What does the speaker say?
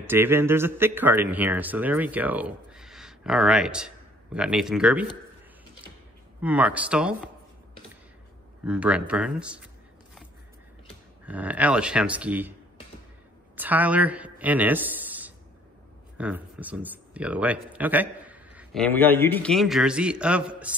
David, and there's a thick card in here, so there we go. All right, we got Nathan Gerbe, Marc Staal, Brent Burns, Alex Hemsky, Tyler Ennis. Oh, this one's the other way. Okay. And we got a UD game jersey of